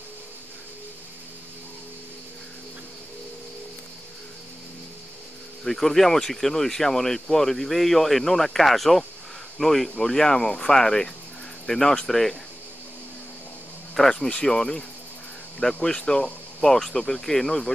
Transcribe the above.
Ricordiamoci che noi siamo nel cuore di Veio e non a caso noi vogliamo fare le nostre trasmissioni da questo posto, perché noi vogliamo.